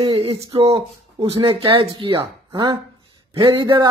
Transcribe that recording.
इसको उसने कैच किया। हाँ, फिर इधर।